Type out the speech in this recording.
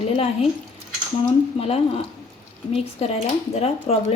आहे, म्हणून मला मिक्स करायला जरा प्रॉब्लेम.